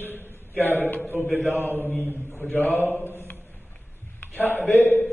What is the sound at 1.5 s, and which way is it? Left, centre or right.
A man's voice, left.